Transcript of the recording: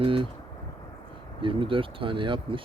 24 tane yapmış.